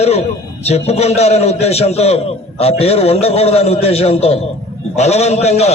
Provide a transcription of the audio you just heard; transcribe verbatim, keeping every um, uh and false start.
చెప్పుకుంటారనే ఉద్దేశంతో, ఆ పేరు ఉండకూడదనే ఉద్దేశంతో బలవంతంగా.